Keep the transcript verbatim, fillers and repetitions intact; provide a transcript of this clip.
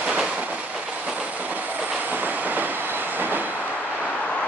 (no speech)